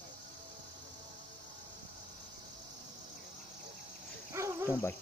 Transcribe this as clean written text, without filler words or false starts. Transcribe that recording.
Tambaqui.